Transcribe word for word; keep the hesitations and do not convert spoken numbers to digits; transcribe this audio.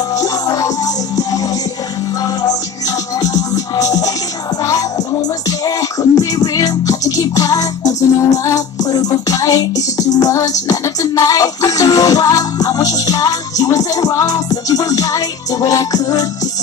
No one was there, couldn't be real, had to keep quiet. Once in a while, put up a fight. It's just too much, night after night. After a while, I was just fly. You was in wrong, said you was right. Did what I could just.